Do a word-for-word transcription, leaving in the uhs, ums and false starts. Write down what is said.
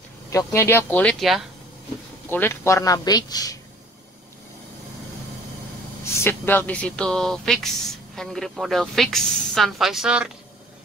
Joknya dia kulit ya, kulit warna beige. Seat belt di situ fix, hand grip model fix, sun visor.